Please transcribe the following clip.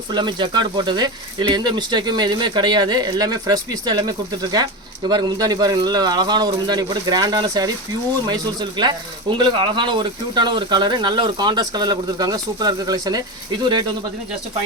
ஃபுல்லாமே ஜக்கார்டு போட்டது. இதில் எந்த மிஸ்டேக்குமே எதுவுமே கிடையாது. எல்லாமே ஃப்ரெஷ் பீஸ் தான் எல்லாமே கொடுத்துட்ருக்கேன். இது பாருங்க, முந்தானி பாருங்க, நல்ல அழகான ஒரு முந்தானி போட்டு கிராண்டான saree, pure Mysore சில்கில் உங்களுக்கு அழகான ஒரு க்யூட்டான ஒரு கலரு, நல்ல ஒரு கான்ட்ராஸ்ட் கலரில் கொடுத்துருக்காங்க. சூப்பராக இருக்க கலெக்ஷன். இது ரேட் வந்து பார்த்தீங்கன்னா ஜஸ்ட்.